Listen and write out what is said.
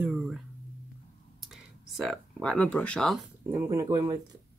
So, wipe my brush off, and then we're going to go in with